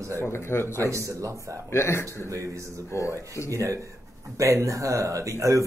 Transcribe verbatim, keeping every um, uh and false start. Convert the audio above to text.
Open. The curtains I used to love that when Yeah. I went to the movies as a boy. You know, Ben Hur, the